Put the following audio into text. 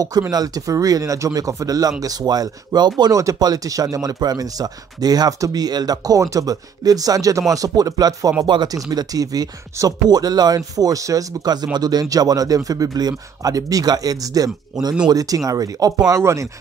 Criminality for real in Jamaica for the longest while. We are born out the politician them and the prime minister. They have to be held accountable. Ladies and gentlemen, support the platform of Baga Tingz Media TV. Support the law enforcers because they must do their job and them for be blamed are the bigger heads them. You know the thing already. Up and running.